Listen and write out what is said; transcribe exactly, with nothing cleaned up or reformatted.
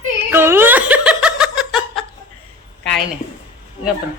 कहू काय नाही, गप्प.